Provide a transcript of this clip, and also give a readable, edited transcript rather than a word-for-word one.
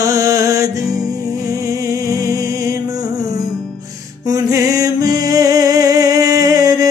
देना उन्हें मेरे।